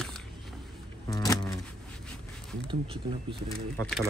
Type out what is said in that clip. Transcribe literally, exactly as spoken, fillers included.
हम्म एकदम चिकना पीस रहेगा। अच्छा।